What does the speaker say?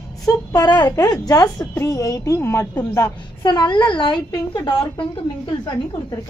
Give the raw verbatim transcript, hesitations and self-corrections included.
சூப்பராக இருக்குது. Just three eighty மட்டும்தான். ஸோ நல்ல light pink, dark pink mingle பண்ணி கொடுத்துருக்காங்க.